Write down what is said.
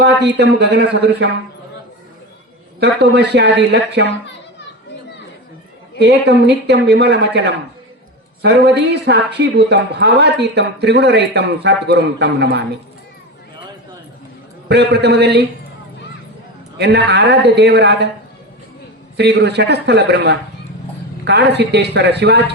ದ್ವಂದ್ವಾತೀತಂ ಗಗನ ಸದೃಶಂ ತತ್ವಮಸ್ಯಾದಿ ಲಕ್ಷ್ಯಂ ಏಕಂ ನಿತ್ಯಂ ವಿಮಲಮಚಲಂ ಸರ್ವದೀ ಸಾಕ್ಷೀಭೂತಂ ಭಾವಾತೀತಂ ತ್ರಿಗುಣರಹಿತಂ ಸದ್ಗುರುಂ ತಂ ನಮಾಮಿ. ಪ್ರಪ್ರಥಮದಲ್ಲಿ ಎನ್ನ ಆರಾಧ್ಯ ದೇವರಾದ ಶ್ರೀ ಗುರು ಶಟಸ್ಥಲ ಬ್ರಹ್ಮ ಕಾಡಸಿದ್ದೇಶ್ವರ.